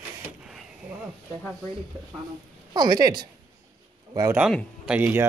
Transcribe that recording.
Wow, they have really put the fan on. Oh, they did. Well done. They